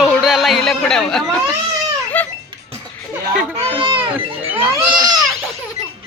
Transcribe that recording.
ಹುಡ್ರೆಲ್ಲ ಇಲ್ಲೇ ಕುಡ್ಯಾವ.